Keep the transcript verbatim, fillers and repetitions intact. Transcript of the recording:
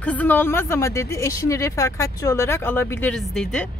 Kızın olmaz ama dedi, eşini refakatçi olarak alabiliriz dedi.